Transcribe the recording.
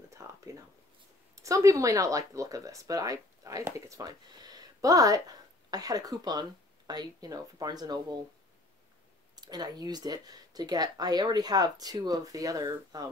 The top, you know. Some people might not like the look of this, but I think it's fine. But I had a coupon, you know, for Barnes & Noble, and I used it to get, I already have two of the other